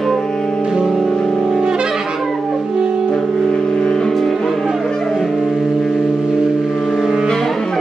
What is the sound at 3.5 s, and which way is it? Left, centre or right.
Music, centre.